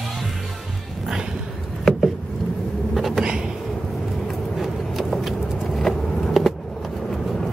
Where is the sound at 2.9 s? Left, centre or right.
Centre.